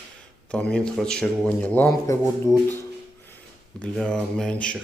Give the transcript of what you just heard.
Там інфрачервоні лампи будуть для менших.